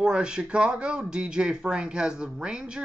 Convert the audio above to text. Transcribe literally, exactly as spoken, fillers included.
Has Chicago. D J Frank has the Rangers.